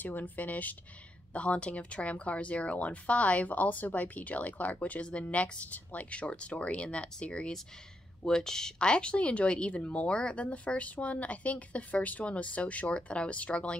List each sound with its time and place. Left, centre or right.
0.0 s speech: left